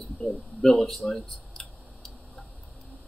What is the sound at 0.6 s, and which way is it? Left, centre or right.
Speech, centre.